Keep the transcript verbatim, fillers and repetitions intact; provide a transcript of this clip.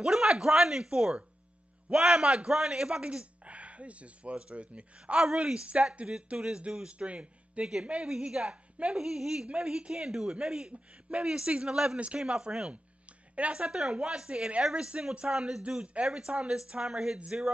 What am I grinding for? Why am I grinding if I can just... This just frustrates me. I really sat through this, through this dude's stream thinking maybe he got, maybe he, he, maybe he can do it. Maybe, maybe his season eleven has came out for him. And I sat there and watched it, and every single time this dude, every time this timer hits zero,